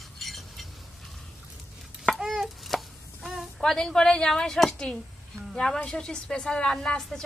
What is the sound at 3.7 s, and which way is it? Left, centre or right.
A woman's voice, centre.